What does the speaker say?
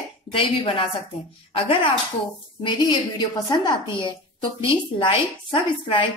दही भी बना सकते हैं। अगर आपको मेरी ये वीडियो पसंद आती है तो please like, subscribe.